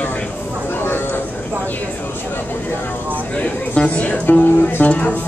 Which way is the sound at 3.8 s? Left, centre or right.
Left.